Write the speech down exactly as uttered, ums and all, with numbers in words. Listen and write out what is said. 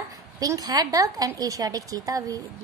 Pink head duck and Asiatic cheetah. We.